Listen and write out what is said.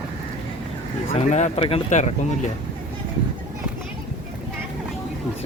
Beach അങ്ങനെ അത്രക്കണ്ട് തിരക്കൊന്നുമില്ല. Beach.